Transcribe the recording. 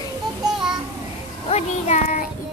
우리가.